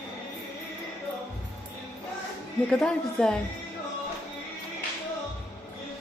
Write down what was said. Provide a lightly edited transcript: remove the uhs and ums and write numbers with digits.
Ne kadar güzel.